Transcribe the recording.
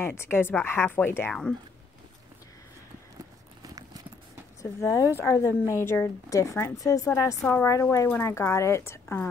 It goes about halfway down. So those are the major differences that I saw right away when I got it.